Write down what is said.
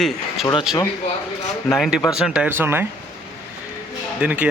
చూడొచ్చు, 90% టైర్స్ ఉన్నాయి దీనికి.